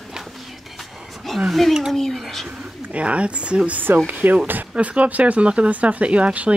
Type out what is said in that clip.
How cute this is. Mini Lemieux edition. Yeah, it's so, so cute. Let's go upstairs and look at the stuff that you actually